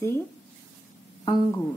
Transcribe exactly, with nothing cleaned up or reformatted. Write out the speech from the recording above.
से अंगूर।